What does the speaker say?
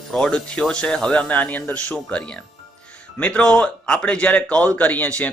Fraud થયો છે, હવે અમે આની અંદર શું કરીએ? મિત્રો, આપણે જ્યારે કોલ કરીએ છીએ.